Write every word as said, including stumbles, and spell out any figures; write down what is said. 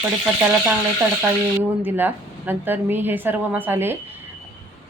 कढीपत्त्याला चांगले तडका येऊन दिला. नंतर मी हे सर्व मसाले.